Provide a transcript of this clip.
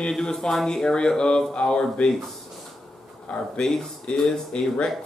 Need to do is find the area of our base. Our base is a